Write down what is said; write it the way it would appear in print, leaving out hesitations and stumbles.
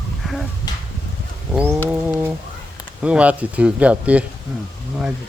โอ้ คือว่าสิถืกแล้วติ ว่าสิ